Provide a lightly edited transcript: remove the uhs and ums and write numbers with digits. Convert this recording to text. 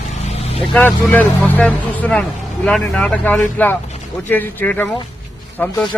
ఎక్కడా చూడలేదు, first time చూస్తున్నాను ఇలాంటి నాటకాలు ఇట్లా వచ్చేసి చేయటము సంతోషం.